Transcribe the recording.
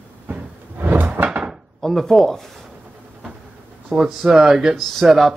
On the 4th. So let's get set up.